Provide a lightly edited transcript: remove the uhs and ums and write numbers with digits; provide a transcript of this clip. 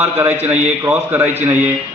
करायची नाहीये, क्रॉस करायची नाहीये.